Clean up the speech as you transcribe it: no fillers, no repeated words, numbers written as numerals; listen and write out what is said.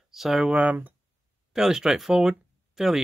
So fairly straightforward, fairly